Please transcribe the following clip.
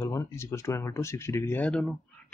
1 is equal to angle 2 60 degree आया दोनों।